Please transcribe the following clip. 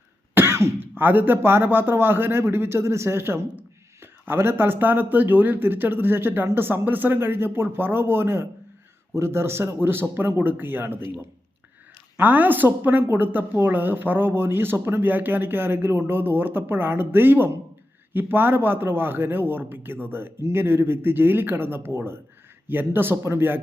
ആദ്യത്തെ പാനപാത്രവാഹകനെ വിടുവിച്ചതിന് ശേഷം അവനെ തൽസ്ഥാനത്ത് ജോലിയിൽ തിരിച്ചെടുത്തതിന് ശേഷം 2 സംവത്സരം കഴിഞ്ഞപ്പോൾ ഫറവോന് ഒരു ദർശനം, ഒരു സ്വപ്നം കൊടുക്കുകയാണ് ദൈവം. ആ സ്വപ്നം കൊടുത്തപ്പോൾ ഫറവോൻ ഈ സ്വപ്നം വ്യാഖ്യാനിക്കാൻ ആരെങ്കിലും ഉണ്ടോ എന്ന് ഓർത്തപ്പോഴാണ് ദൈവം ഈ പാനപാത്രവാഹകനെ ഓർപ്പിക്കുന്നത്. ഇങ്ങനെ ഒരു വ്യക്തി ജയിലിൽ കിടന്നപ്പോൾ എന്റെ സ്വപ്നം.